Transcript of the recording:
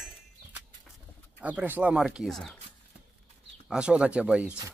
А пришла маркиза. А что она тебя боится?